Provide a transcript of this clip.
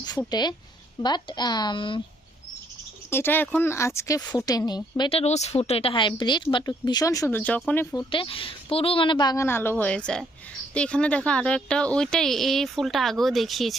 ফুটে, বাট এটা এখন আজকে ফুটেনি, বা এটা রোজ ফুটে, এটা হাইব্রিড, বাট ভীষণ সুন্দর, যখনই ফুটে পুরো মানে বাগান আলো হয়ে যায়। তো এখানে দেখো আরও একটা, ওইটাই এই ফুলটা আগেও দেখিয়েছি।